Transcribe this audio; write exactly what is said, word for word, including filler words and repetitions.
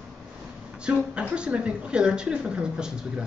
So at first you might think, okay, there are two different kinds of questions we could ask.